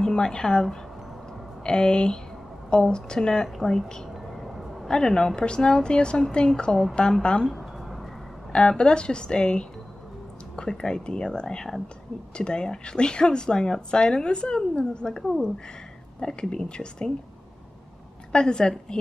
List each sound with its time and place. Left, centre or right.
0.0 s a woman's voice: centre
4.1 s a sound: centre
4.8 s a woman's voice: centre
18.3 s a woman's voice: centre